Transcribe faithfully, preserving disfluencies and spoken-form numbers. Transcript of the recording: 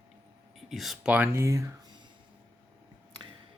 Іспанії.